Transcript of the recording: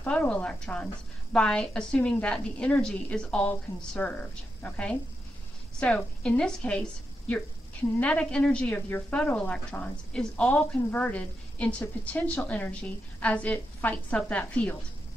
Photoelectrons by assuming that the energy is all conserved, okay? So in this case, your kinetic energy of your photoelectrons is all converted into potential energy as it fights up that field.